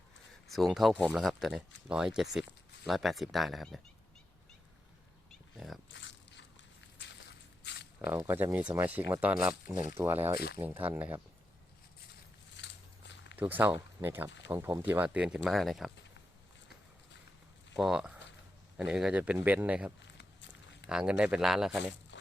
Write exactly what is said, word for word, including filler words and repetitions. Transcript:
สูงเท่าผมแล้วครับตัวนี้ร้อยเจ็ดสิบร้อยแปดสิบได้แล้วครับเนี่ย นะครับ เราก็จะมีสมาชิกมาต้อนรับหนึ่งตัวแล้วอีกหนึ่งท่านนะครับ ทุกเช้านะครับของผมที่ว่าตื่นขึ้นมานะครับ ก็ อันนี้ก็จะเป็นเบนซ์นะครับ หาเงินได้เป็นล้านแล้วครับเนี่ย